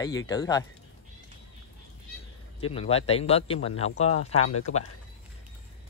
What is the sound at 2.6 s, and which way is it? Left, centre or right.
Speech, centre.